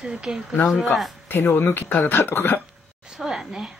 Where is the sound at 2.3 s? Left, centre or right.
Left.